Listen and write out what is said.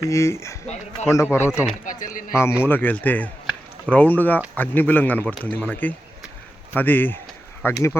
ఈ కొండ పర్వతం ఆ మూలకు వెళ్తే రౌండ్గా అగ్నిబిలం కనపడుతుంది మనకి. అది అగ్ని.